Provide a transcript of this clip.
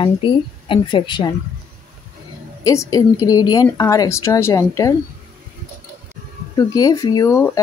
Anti-infection. Its ingredients are extra gentle to give you.